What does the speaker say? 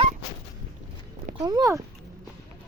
Qon bor.